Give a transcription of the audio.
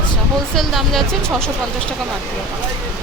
আচ্ছা, হোলসেল দাম যাচ্ছে 650 টাকা মাত্র।